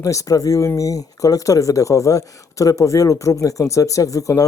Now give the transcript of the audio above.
Sprawiły mi kolektory wydechowe, które po wielu próbnych koncepcjach wykonałem.